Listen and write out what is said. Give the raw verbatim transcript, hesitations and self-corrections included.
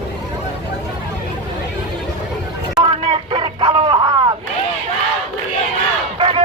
দুর্নীতির কালো হাত।